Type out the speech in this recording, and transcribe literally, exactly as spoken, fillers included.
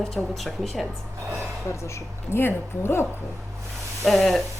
W ciągu trzech miesięcy. Bardzo szybko. Nie no, pół roku. E,